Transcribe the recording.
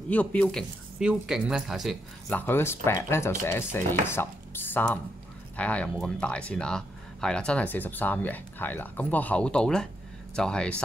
呢個錶徑咧睇下先，嗱，佢嘅 spec 咧就寫43，睇下有冇咁大先啊。係啦，真係43嘅，係啦。咁個厚度咧就係